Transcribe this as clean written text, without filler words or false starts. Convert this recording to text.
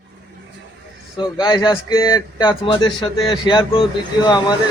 So guys, আজকে একটা তোমাদের সাথে শেয়ার করবো ভিডিও। আমাদের।